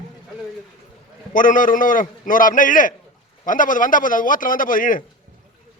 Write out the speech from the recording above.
போடு. இன்னொரு இன்னொரு இன்னொரு அப்படின்னா இழு. வந்த போது, வந்த போது, அது ஓரத்தில் வந்த போது இழு.